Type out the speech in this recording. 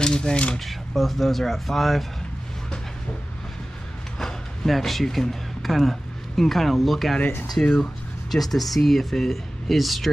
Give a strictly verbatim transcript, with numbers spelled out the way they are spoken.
Anything, which both of those are at five. Next, you can kinda you can kinda look at it too, just to see if it is straight.